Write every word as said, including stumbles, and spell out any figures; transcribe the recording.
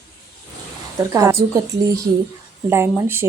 तर काजू कतली ही diamond shape.